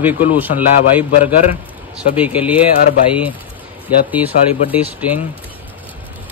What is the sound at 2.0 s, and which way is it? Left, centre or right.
Speech, centre.